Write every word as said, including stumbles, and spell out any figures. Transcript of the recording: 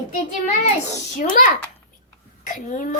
멧돼지 말아 슈마. 그님.